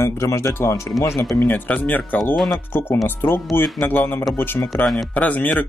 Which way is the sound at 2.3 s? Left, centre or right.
Centre.